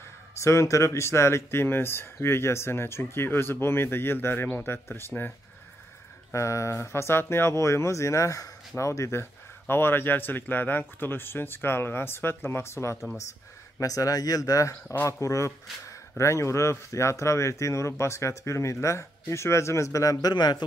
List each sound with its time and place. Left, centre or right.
0.4 s speech: left
6.3 s speech: left
13.7 s speech: left